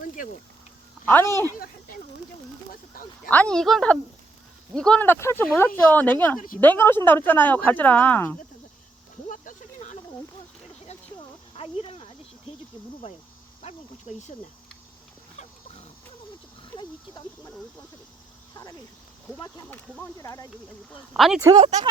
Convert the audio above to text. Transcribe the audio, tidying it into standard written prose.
언제고? 아니 이거 할 때는 언제고 이제 와서 땅 아니 이거는 다 캘 줄 몰랐죠. 냉겨놓으신다 그랬잖아요. 가지랑. 고맙다 소리는 안 하고 엉뚱한 소리를 해야죠. 아, 이런 아저씨 대주께 물어봐요. 빨간 고추가 있었나? 빨간 고추 하나 있지도 않더만 엉뚱한 소리. 사람이 고맙게 하면 고마운 줄 알아야지. 그냥 엉뚱한 소리. 아니 제가 따가.